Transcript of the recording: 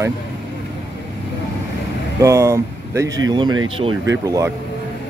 That usually eliminates all your vapor lock.